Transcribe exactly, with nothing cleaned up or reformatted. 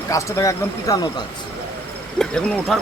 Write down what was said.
কাজটা দেখো, একদম পিটানো কাজ, এখন ওঠার।